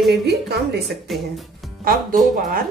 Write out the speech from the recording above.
में भी काम ले सकते हैं। अब 2 बार।